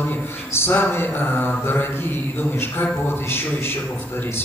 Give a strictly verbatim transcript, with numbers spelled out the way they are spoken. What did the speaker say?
Они самые а, дорогие, и думаешь, как бы вот еще, еще повторить.